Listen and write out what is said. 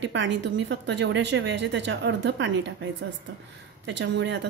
पाणी तुम्ही फक्त जेवढ्या शेवया असेल त्याच्या अर्ध पाणी टाकायचं असतं. त्याच्यामुळे आता.